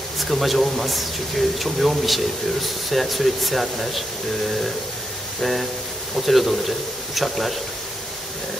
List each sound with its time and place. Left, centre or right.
0.2 s speech: centre
5.4 s speech: centre